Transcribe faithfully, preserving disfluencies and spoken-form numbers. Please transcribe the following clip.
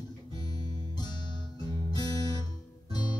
(no speech)